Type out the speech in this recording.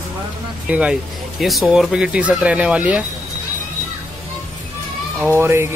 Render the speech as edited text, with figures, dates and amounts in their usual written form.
ठीक है गाइस, ये 100 रुपये की टी शर्ट रहने वाली है। और एक।